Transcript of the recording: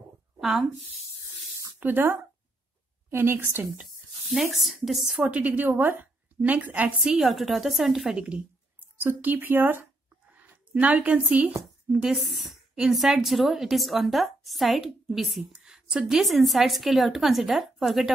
arm to the any extent. Next, this is 40 degree over. Next at C you have to draw the 75 degree. So keep here. Now you can see this inside 0, it is on the side BC. So this inside scale you have to consider. Forget